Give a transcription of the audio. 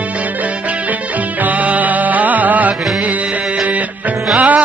አክሊል።